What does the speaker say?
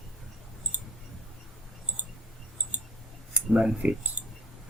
Benefits.